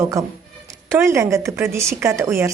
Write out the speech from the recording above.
യോഗം. തൊഴിൽ രംഗത്ത് പ്രതീക്ഷിക്കാത്ത ഉയർച്ച.